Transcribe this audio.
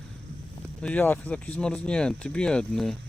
No jak, taki zmarznięty, biedny.